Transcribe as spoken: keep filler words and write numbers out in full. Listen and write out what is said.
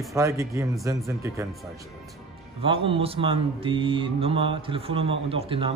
Freigegeben sind, sind gekennzeichnet. Warum muss man die Nummer, Telefonnummer und auch den Namen